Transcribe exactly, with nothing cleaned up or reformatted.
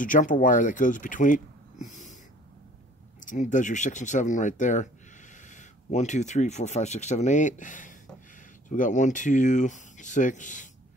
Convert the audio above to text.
A jumper wire that goes between, does your six and seven right there. One, two, three, four, five, six, seven, eight. So we got one, two, six,